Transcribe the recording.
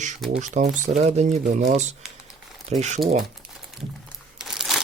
Що ж там всередині до нас прийшло?